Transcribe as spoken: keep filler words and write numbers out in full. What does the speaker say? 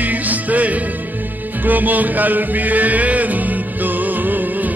Triste como hoja al viento.